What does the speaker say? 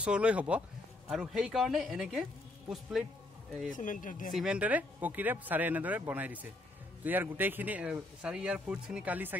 বছৰলৈ হ'ব আৰু সেইকাৰণে এনেকে পোষ্ট প্লেট চিমেণ্টেৰে পকীৰে ছাৰে এনেদৰে বনাই দিছে। তো ইয়াৰ গোটেইখিনি ছাৰে ইয়াৰ ফ্ৰুটছখিনি কালি চাগে।